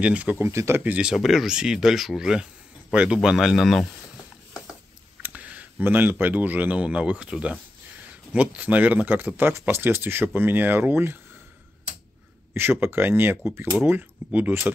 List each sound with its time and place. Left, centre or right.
0.0 s speech: right
0.4 s speech: right
1.1 s speech: centre
5.2 s speech: right
9.5 s speech: right
12.5 s speech: right